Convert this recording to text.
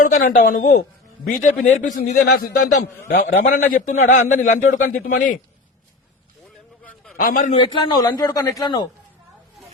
అని అంటావా నువ్వు? బీజేపీ నేర్పిస్తుంది ఇదే నా సిద్ధాంతం. రమణన్న చెప్తున్నాడా అందరిని లంచోడుకని తిట్టమని? మరి నువ్వు ఎట్లా అన్నావు లంచోడుకని? ఎట్లా అన్నావు?